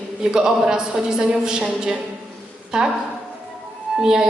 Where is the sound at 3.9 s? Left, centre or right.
Centre.